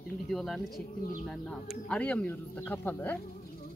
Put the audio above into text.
Videolarını çektim, bilmem ne yaptım. Arayamıyoruz da, kapalı.